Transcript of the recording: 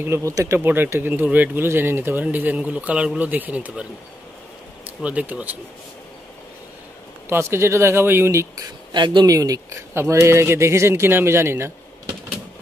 এগুলো প্রত্যেকটা প্রোডাক্টে কিন্তু রেটগুলো জেনে নিতে পারেন, ডিজাইনগুলো, কালারগুলো দেখে নিতে পারেন, আপনারা দেখতে পাচ্ছেন। তো আজকে যেটা দেখাবো ইউনিক, একদম ইউনিক। আপনারা এর আগে দেখেছেন কিনা আমি জানি না।